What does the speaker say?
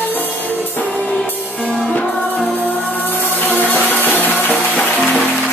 (no speech)